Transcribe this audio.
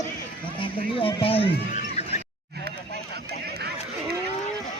สกัดตรงนี้ออกไป